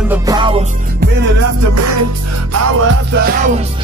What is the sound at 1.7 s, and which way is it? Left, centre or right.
Music, right.